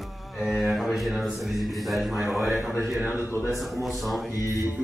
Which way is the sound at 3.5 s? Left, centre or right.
Centre.